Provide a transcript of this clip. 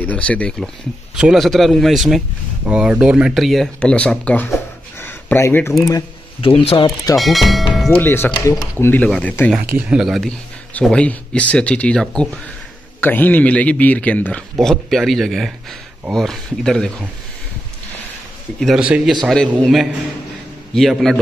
इधर से देख लो, 16-17 रूम है इसमें, और डॉर्मेट्री है, प्लस आपका प्राइवेट रूम है, जोन सा आप चाहो वो ले सकते हो। कुंडी लगा देते हैं यहाँ की, लगा दी। सो भाई इससे अच्छी चीज़ आपको कहीं नहीं मिलेगी बीर के अंदर, बहुत प्यारी जगह है। और इधर देखो, इधर से ये सारे रूम है, ये अपना।